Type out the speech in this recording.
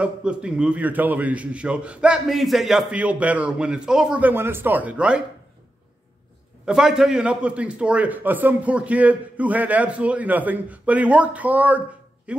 Uplifting movie or television show, that means that you feel better when it's over than when it started, right? If I tell you an uplifting story of some poor kid who had absolutely nothing, but he worked hard, he